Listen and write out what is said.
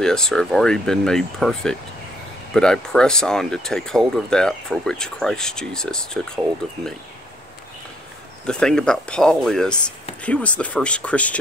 This or have already been made perfect, but I press on to take hold of that for which Christ Jesus took hold of me. The thing about Paul is he was the first Christian.